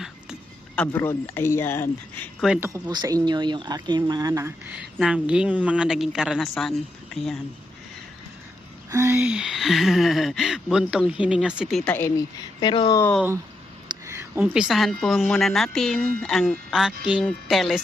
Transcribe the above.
Abroad. Ayan. Kwento ko po sa inyo yung aking mga naging karanasan. Ayan. Ay, buntong hininga si Tita Emmy. Pero umpisahan po muna natin ang aking.